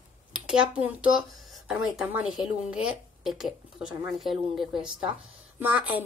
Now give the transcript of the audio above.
Che appunto è una maglietta a maniche lunghe, perché appunto sono maniche lunghe questa, ma è